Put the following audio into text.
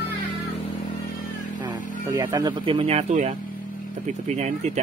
Nah, kelihatan seperti menyatu ya. Tepi-tepinya ini tidak.